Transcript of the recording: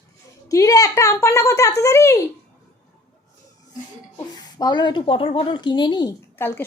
কি রে, একটা আম পান্না করতে এত দেরি? ভাবলাম একটু পটল ফটল কিনে নিই কালকে।